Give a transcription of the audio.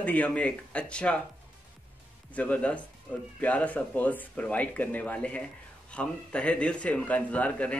ही हमें एक अच्छा, ज़बरदस्त और प्यारा सा पोज प्रोवाइड करने वाले हैं। हम तहे दिल से उनका इंतज़ार कर रहे हैं।